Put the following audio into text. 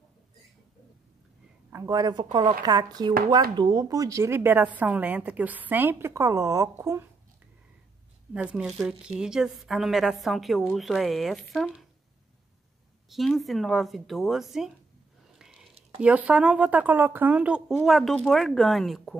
Agora eu vou colocar aqui o adubo de liberação lenta, que eu sempre coloco nas minhas orquídeas. A numeração que eu uso é essa, 15, 9, 12. E eu só não vou estar colocando o adubo orgânico.